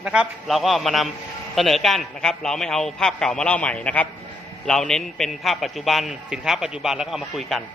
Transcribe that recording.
นะครับ เราก็มานำเสนอกันนะครับ เราไม่เอาภาพเก่ามาเล่าใหม่นะครับ เราเน้นเป็นภาพปัจจุบันสินค้าปัจจุบันแล้วก็เอามาคุยกัน